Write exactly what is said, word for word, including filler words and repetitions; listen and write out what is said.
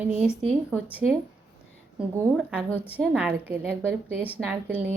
নিয়েছি হচ্ছে গুড় আর হচ্ছে নারকেল, একবারে ফ্রেশ নারকেল নিয়ে।